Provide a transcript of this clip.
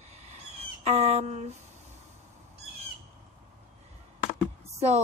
So